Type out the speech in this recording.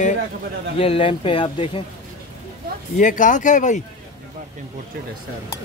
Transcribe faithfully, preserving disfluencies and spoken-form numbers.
ये लैंप है, आप देखें। ये कहाँ का है भाई? इम्पोर्टेड है सर।